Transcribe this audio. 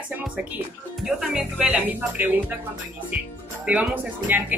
Hacemos aquí? Yo también tuve la misma pregunta cuando inicié. Te vamos a enseñar qué